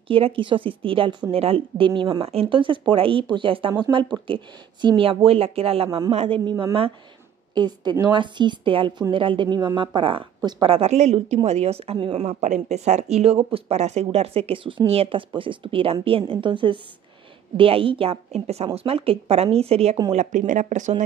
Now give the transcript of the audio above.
Siquiera quiso asistir al funeral de mi mamá. Entonces por ahí pues ya estamos mal, porque si mi abuela, que era la mamá de mi mamá, no asiste al funeral de mi mamá para darle el último adiós a mi mamá para empezar, y luego pues para asegurarse que sus nietas pues estuvieran bien. Entonces de ahí ya empezamos mal, que para mí sería como la primera persona.